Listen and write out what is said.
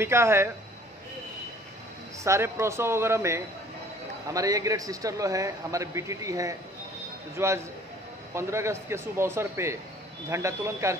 भूमिका है सारे प्रसव वगैरह में। हमारे A grade sister लोग हैं, हमारे बीटीटी हैं, जो आज 15 अगस्त के शुभ अवसर पे झंडा तोलन कार्य।